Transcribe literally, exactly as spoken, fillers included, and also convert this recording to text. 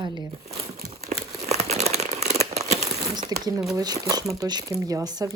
Далі. Ось такі невеличкі шматочки м'яса.